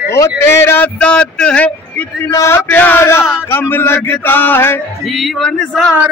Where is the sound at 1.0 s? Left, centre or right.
Centre.